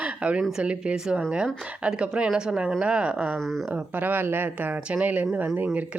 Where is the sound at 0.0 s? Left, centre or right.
Centre.